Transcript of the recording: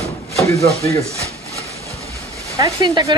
Las Vegas. চিন্তা করে।